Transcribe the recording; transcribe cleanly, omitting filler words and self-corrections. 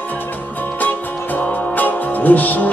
Wishing.